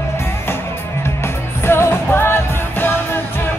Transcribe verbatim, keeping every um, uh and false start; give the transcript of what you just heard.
So what you gonna do?